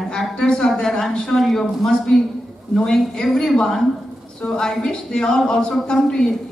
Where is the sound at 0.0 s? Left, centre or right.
Centre.